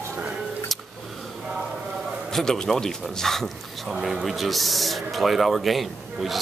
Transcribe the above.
There was no defense. I mean, we just played our game.